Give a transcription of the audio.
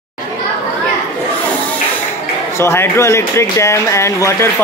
So hydroelectric dam and water.